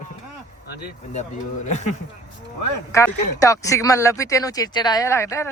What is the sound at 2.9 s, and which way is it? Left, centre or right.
Speech, centre.